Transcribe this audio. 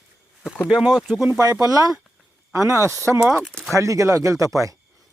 खुब्यामुळं चुकून पाय पडला आणि असं मग खाली गेलता पाय.